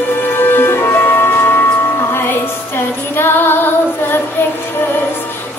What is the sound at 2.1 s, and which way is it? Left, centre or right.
Female singing, left.